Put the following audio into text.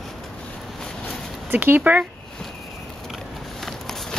It's a keeper.